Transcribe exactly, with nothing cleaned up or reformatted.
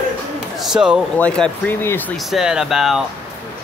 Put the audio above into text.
So, like I previously said about